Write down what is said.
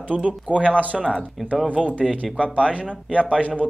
Tudo correlacionado. Então eu voltei aqui com a página e a página eu vou